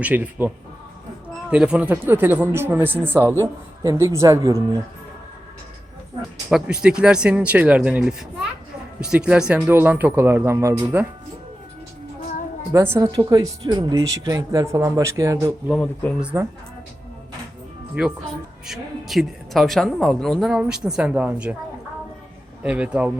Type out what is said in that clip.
Elif bu. Telefona takılıyor, telefonun düşmemesini sağlıyor. Hem de güzel görünüyor. Bak üsttekiler senin şeylerden Elif. Üsttekiler sende olan tokalardan var burada. Ben sana toka istiyorum. Değişik renkler falan başka yerde bulamadıklarımızdan. Yok. Şu kedi, tavşanlı mı aldın? Ondan almıştın sen daha önce. Evet, almıştın.